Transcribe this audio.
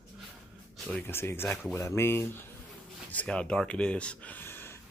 So you can see exactly what I mean. You see how dark it is.